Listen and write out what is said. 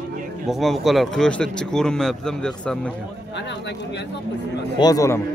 Boqma buqalar quyoshda jicha ko'rinmayapti-da, bunday qilsammikan? Hozir olaman.